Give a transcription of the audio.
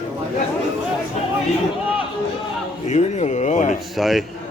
İyi oynuyorlar ha. Polizei.